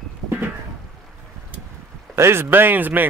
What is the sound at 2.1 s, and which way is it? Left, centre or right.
Speech, right.